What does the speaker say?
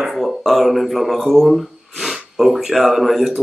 Jag får öroninflammation och även har.